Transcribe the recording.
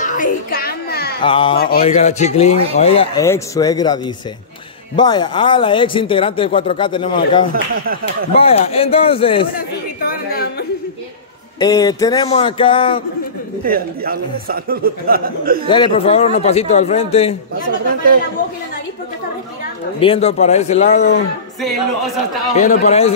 Ay, cama. Ah, oiga la Chiclín, oiga, ex suegra dice. Vaya, a la ex integrante del 4K tenemos acá. Vaya, entonces. Tenemos acá. Dale, por favor, unos pasitos al frente. Viendo para ese lado. Viendo para ese.